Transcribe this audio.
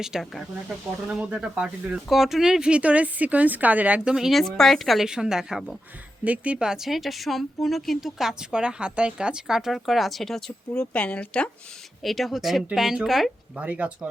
টাকা। এখন একটা কটনের মধ্যে একটা পার্টি ড্রেস। কটনের ভিতরে সিকোয়েন্স কাজের একদম ইনস্পায়ার্ড কালেকশন দেখাবো। দেখতেই পাচ্ছেন, এটা সম্পূর্ণ কিন্তু কাজ করা, হাতায় কাজ, কাটার করা আছে। এটা হচ্ছে পুরো প্যানেলটা, এটা হচ্ছে প্যান কার্ড। ভারী কাজ করা।